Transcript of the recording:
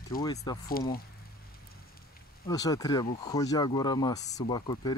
Te uiți, dar fumul. Așa trebuie, cu cogeagul rămas sub acoperire.